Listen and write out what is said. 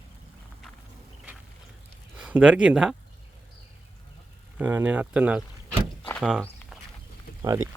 దొరికిందా? నేను వస్తున్నా. అది.